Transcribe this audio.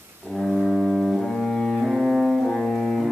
(no speech)